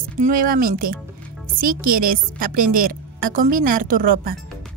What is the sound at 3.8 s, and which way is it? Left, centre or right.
Speech, right.